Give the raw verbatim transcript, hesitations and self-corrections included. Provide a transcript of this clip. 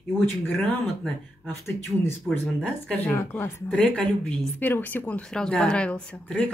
И очень грамотно автотюн использован, да, скажи? Да, классно. Трек о любви. С первых секунд сразу Да. понравился. Трек.